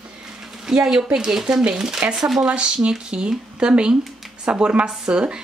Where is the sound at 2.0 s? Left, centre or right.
Right.